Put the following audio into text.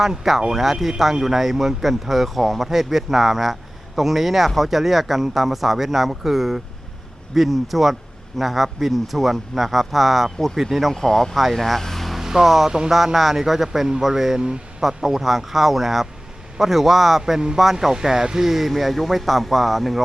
านเก่านะที่ตั้งอยู่ในเมืองเกินเทอของประเทศเวียดนามนะฮะตรงนี้เนี่ยเขาจะเรียกกันตามภาษาเวียดนามก็คือ บินชวนนะครับบินชวนนะครับ ถ้าพูดผิดนี่ต้องขออภัยนะฮะก็ตรงด้านหน้านี้ก็จะเป็นบริเวณประตูทางเข้านะครับ ก็ถือว่าเป็นบ้านเก่าแก่ที่มีอายุไม่ต่ำกว่า